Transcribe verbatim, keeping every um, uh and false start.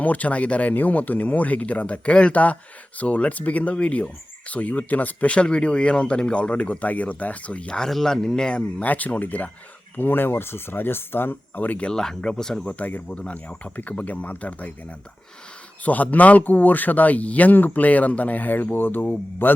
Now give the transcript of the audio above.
ನಮ್ಮೂರು ಚೆನ್ನಾಗಿದ್ದಾರೆ, ನೀವು ಮತ್ತು ನಿಮ್ಮೂರು ಹೇಗಿದ್ದೀರಾ ಅಂತ ಕೇಳ್ತಾ, so let's begin the video. So ಇವತ್ತಿನ ಸ್ಪೆಷಲ್ ವಿಡಿಯೋ ಏನು ಅಂತ ನಿಮಗೆ ಆಲ್ರೆಡಿ ಗೊತ್ತಾಗಿರುತ್ತೆ. ಸೊ ಯಾರೆಲ್ಲ ನಿನ್ನೆ ಮ್ಯಾಚ್ ನೋಡಿದ್ದೀರಾ, ಪುಣೆ ವರ್ಸಸ್ ರಾಜಸ್ಥಾನ್, ಅವರಿಗೆಲ್ಲ ಹಂಡ್ರೆಡ್ ಪರ್ಸೆಂಟ್ ಗೊತ್ತಾಗಿರ್ಬೋದು ನಾನು ಯಾವ ಟಾಪಿಕ್ ಬಗ್ಗೆ ಮಾತಾಡ್ತಾ ಇದ್ದೇನೆ ಅಂತ. ಸೊ ಹದಿನಾಲ್ಕು ವರ್ಷದ ಯಂಗ್ ಪ್ಲೇಯರ್ ಅಂತಲೇ ಹೇಳ್ಬೋದು.